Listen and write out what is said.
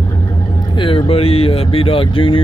Hey everybody, B-Dog Jr.